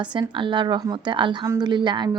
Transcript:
আছেন। আল্লাহর রহমতে আলহামদুলিল্লাহ আমি।